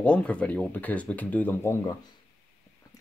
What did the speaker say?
Longer video because we can do them longer.